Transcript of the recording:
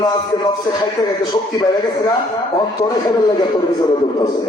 আজকে নফসে খাইতে খাইতে শক্তি বাইরে গেছে গা, অন্তরে খাইবার লাগে তোর ভিতরে ধরতেছে।